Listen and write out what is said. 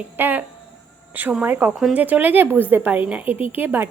একটা সময় কখন যে চলে যায় বুঝতে পারি না। এদিকে।